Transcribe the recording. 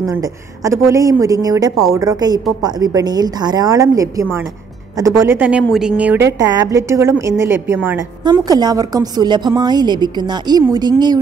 അതുപോലെ ഈ മുരിങ്ങയുടെ പൗഡറൊക്കെ ഇപ്പോൾ വിപണിയിൽ ധാരാളം ലഭ്യമാണ്. അതുപോലെ തന്നെ മുരിങ്ങയുടെ ടാബ്ലറ്റുകളും ഇന്ന് ലഭ്യമാണ്. നമുക്കെല്ലാവർക്കും സുലഭമായി ലഭിക്കുന്ന ഈ മുരിങ്ങയുടെ